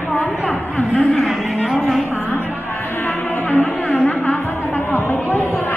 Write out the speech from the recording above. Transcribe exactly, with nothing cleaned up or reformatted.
พร้อมกับถังอาหารแล้วนะคะ ด้านในถังอาหารนะคะ ก็จะประกอบไปด้วย